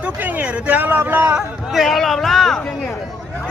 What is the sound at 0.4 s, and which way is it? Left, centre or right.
Speech, right.